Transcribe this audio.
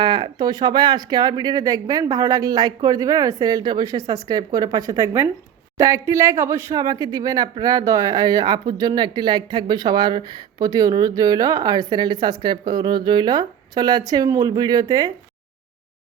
তো সবাই আজকে আমার ভিডিওটা দেখবেন, ভালো লাগলে লাইক করে দিবেন আর চ্যানেলটা অবশ্যই সাবস্ক্রাইব করে পাশে থাকবেন। তো একটি লাইক অবশ্যই আমাকে দিবেন আপনারা, আপুর জন্য একটি লাইক থাকবে, সবার প্রতি অনুরোধ রইল। আর চ্যানেলটি সাবস্ক্রাইব করে অনুরোধ রইল। চলে যাচ্ছি আমি মূল ভিডিওতে।